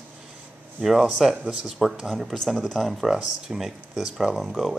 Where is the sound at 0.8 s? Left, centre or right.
Centre.